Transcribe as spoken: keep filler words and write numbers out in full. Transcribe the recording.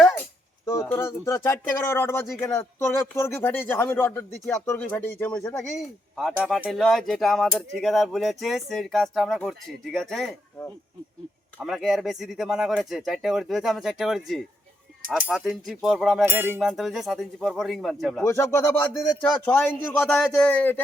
তো তোরা তোরা চারটে করে রড বাজি কেন? তোর তোর কি ফেটেছে? আমি রড দিচ্ছি আর তোর কি ফেটেছে বলছে নাকি? ফাটাফাটি লয়, যেটা আমাদের ঠিকাদার বলেছে সেই কাজটা আমরা করছি, ঠিক আছে? আমরা কি আর বেশি দিতে মানা করেছে? চারটে করে দিয়েছে, আমরা চারটে করেছি। আর সাত ইঞ্চি পর পর আমরা রিং বানতে বলছে, সাত ইঞ্চি পর পর রিং বানছি আমরা। ওইসব কথা বাদ দিতে, ছয় ইঞ্চির কথা হয়েছে এটা।